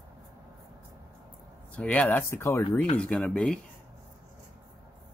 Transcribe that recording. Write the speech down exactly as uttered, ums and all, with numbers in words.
So yeah, that's the color green he's gonna be.